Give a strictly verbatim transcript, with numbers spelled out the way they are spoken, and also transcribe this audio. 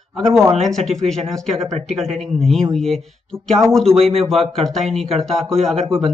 अगर वो online certification है, उसकी अगर प्रैक्टिकल ट्रेनिंग नहीं हुई है, तो क्या वो दुबई में वर्क करता ही नहीं करता? कोई अगर कोई बंदा।